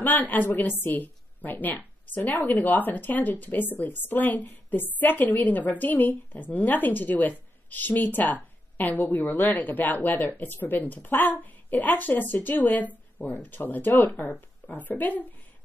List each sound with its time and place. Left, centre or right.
0.0 s a woman's voice: left